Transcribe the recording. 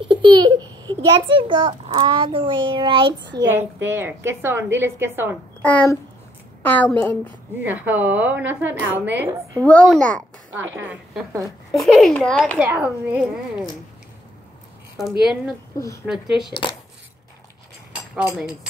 You have to go all the way right here. Right there. ¿Qué son? Diles qué son. Almonds. No, no son almonds. Walnuts. Ajá. Not almonds. Son bien nutritious. Almonds.